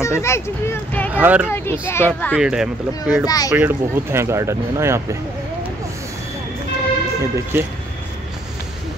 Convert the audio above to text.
पे हर उसका पेड़ है, मतलब पेड़ पेड़ बहुत हैं गार्डन में ना यहाँ पे। ये देखिए।